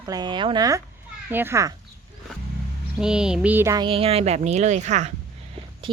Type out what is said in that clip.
แล้วนะ เนี่ยค่ะ นี่บี้ได้ง่าย ๆ แบบนี้เลยค่ะ